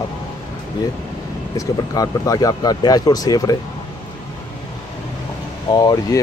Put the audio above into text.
आप ये इसके ऊपर कारपेट, ताकि आपका डैशबोर्ड सेफ रहे। और ये।